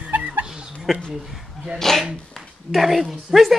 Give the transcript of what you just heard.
Gabby, where's that?